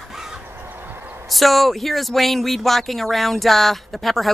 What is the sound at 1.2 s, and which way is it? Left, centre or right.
Speech, centre.